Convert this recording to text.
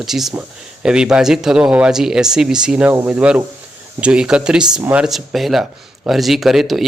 25માં વિભાજિત થતો હોવાથી એસઈબીસીના ઉમેદવારો જો 31 માર્ચ પહેલાં અરજી કરે તો.